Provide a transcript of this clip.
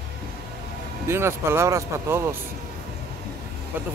Di unas palabras para todos. Para tu